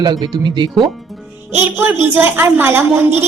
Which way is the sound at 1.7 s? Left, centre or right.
Right.